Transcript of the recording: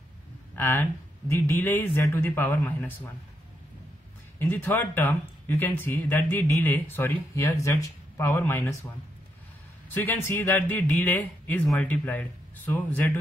and the delay is z to the power minus 1. In the third term, you can see that the delay, sorry, here z power minus 1. So you can see that the delay is multiplied. So z to